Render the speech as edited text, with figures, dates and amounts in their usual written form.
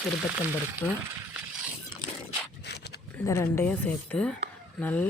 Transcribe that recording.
சிறுபத்தம்பருப்பு இந்த ரெண்டையும் சேர்த்து நல்லா.